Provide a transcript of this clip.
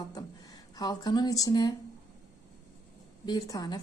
Attım. Halkanın içine bir tane.